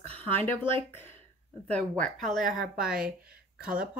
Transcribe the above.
Kind of like the wet palette I have by ColourPop.